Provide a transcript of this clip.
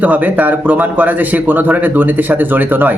হবে তার প্রমাণ করা যে সে কোনো ধরনের দুর্নীতির সাথে জড়িত নয়।